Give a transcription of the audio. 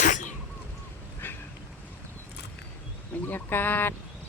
บรรยากาศ